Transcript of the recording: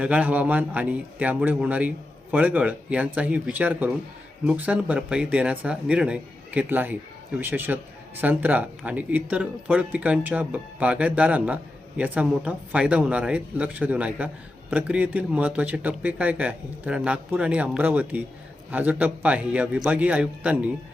ढगाळ हवामान आणि त्यामुळे होणारी फळगळ यांचाही विचार करून नुकसान भरपाई देण्याचा निर्णय घेतला आहे. विशेषतः संत्रा आणि इतर फळपिकांच्या बागायतदारांना याचा मोठा फायदा होणार आहे. लक्ष देऊन ऐका. प्रक्रियेतील महत्त्वाचे टप्पे काय काय आहे? तर नागपूर आणि अमरावती हा जो टप्पा आहे, या विभागीय आयुक्तांनी.